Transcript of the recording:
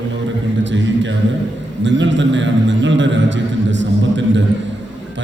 ഉള്ളവരെ കൊണ്ട് ചെയ്യിക്കാതെ നിങ്ങൾ തന്നെയാണ് നിങ്ങളുടെ രാജ്യത്തിന്റെ സമ്പത്തിന്റെ.